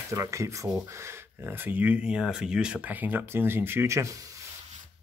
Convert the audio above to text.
That I keep for use for packing up things in future.